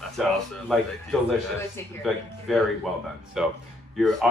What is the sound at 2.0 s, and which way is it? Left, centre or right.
Speech, centre.